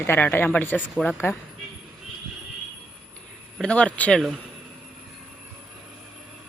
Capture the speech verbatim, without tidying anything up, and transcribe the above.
തരാം കേട്ടോ ഞാൻ പഠിച്ച സ്കൂളൊക്കെ. ഇവിടുന്ന് കുറച്ചേ ഉള്ളൂ.